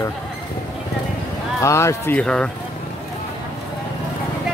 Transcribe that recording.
I see her.